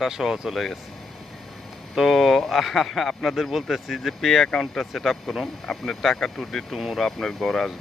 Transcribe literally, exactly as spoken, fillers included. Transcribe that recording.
সহ চলে গেছে। তো আপনাদের বলতেছি যে পে অ্যাকাউন্টটা সেট আপ করুন, আপনার টাকা টুডে টুমোরো আপনার ঘরে আসবে।